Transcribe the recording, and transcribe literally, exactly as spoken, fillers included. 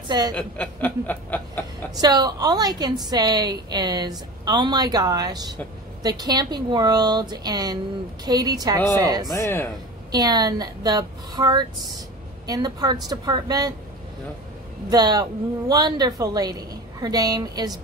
It. So all I can say is, oh my gosh, the Camping World in Katy, Texas. Oh, man. And the parts, in the parts department, Yeah. the wonderful lady, her name is